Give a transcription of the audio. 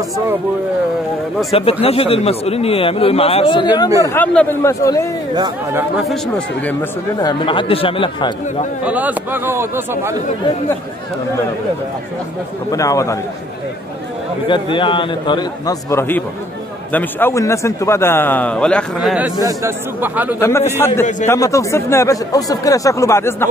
نصاب ونصب. طب بتناشد المسؤولين يعملوا إيه معاك؟ يا عم ارحمنا بالمسؤولين. لا لا، ما فيش مسؤولين، مسؤولين هيعملوا ما حدش يعمل لك حاجة. خلاص بقى هو نصب عليكم. ربنا يعوض عليك بجد، يعني طريقه نصب رهيبة. ده مش أول ناس انتوا بقى ده ولا آخر ناس. ده السوق بحاله. طب ما فيش حد، طب ما توصفنا يا باشا، اوصف كده شكله بعد اذن.